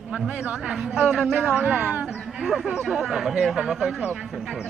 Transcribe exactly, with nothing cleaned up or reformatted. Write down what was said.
มันไม่ร้อนแรง เออ มันไม่ร้อนแรง ต่างประเทศเขาไม่ค่อยชอบฉุนๆ